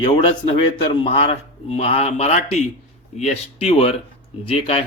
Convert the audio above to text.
एवढंच नव्हे तर मराठी STवर जे काय.